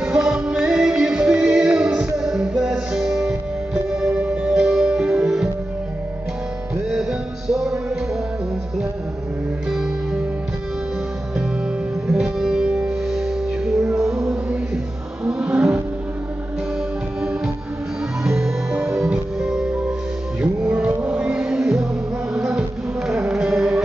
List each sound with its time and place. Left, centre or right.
0.0 s music: centre
6.9 s music: centre
9.7 s music: centre
12.1 s music: centre
18.2 s music: centre
20.6 s music: centre